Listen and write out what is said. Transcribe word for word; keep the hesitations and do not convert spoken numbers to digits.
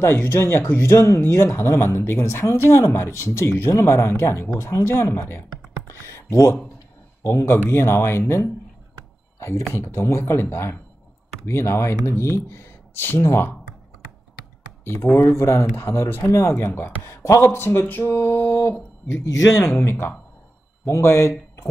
유전이야. 그 유전이라는 단어는 맞는데 이건 상징하는 말이에요. 진짜 유전을 말하는 게 아니고 상징하는 말이에요. 무엇? 뭔가 위에 나와 있는, 아, 이렇게 하니까 너무 헷갈린다. 위에 나와 있는 이 진화, evolve라는 단어를 설명하기 위한 거야. 과거부터 친구 쭉 유, 유전이라는 게 뭡니까? 뭔가의.